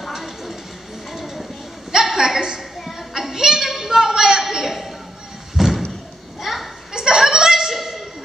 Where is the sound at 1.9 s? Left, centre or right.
Centre.